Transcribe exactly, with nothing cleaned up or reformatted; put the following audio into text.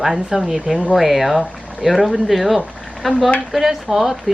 완성이 된 거예요. 여러분들도 한번 끓여서